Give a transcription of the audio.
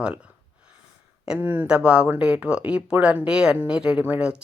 వాళ్ళు. ఎంత బాగుండేటివో. ఇప్పుడు అండి అన్నీ రెడీమేడ్.